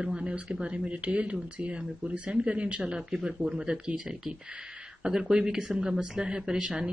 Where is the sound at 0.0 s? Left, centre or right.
Right.